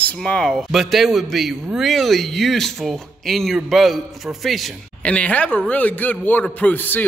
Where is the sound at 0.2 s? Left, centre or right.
Centre.